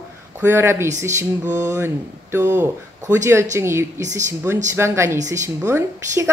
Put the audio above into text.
고혈압이 있으신 분, 또 고지혈증이 있으신 분, 지방간이 있으신 분, 피가